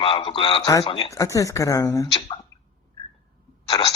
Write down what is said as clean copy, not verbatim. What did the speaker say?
Ma w ogóle na telefonie? A co jest karalne? Teraz.